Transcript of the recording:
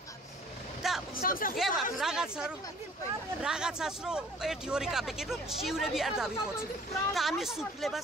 და ვგებათ რაღაცას რო 1-2 კაპიკი რომ შივრები არ დავიხოცოთ და ამის უფლებას.